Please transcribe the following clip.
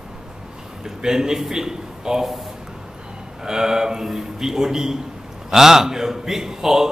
The benefit of VOD in a big hall.